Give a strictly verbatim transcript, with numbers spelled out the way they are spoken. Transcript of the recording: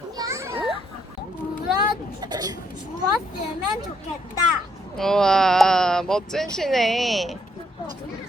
울어 주었으면 좋겠다. 우와, 멋진 시네.